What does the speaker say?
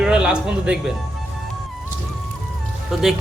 ভিডিওটা লাস্ট পর্যন্ত দেখবেন। তো।